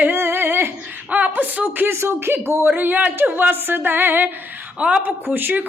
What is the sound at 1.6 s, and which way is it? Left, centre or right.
Speech, right.